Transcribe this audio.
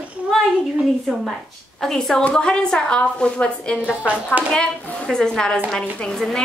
Why are you drooling so much? Okay, so we'll go ahead and start off with what's in the front pocket because there's not as many things in there.